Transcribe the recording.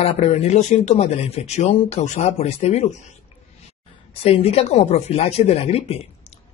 Para prevenir los síntomas de la infección causada por este virus. Se indica como profilaxis de la gripe.